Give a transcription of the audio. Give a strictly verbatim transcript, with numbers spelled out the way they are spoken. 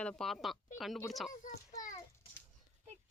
அதை பார்த்தான், கண்டுபிடிச்சான்.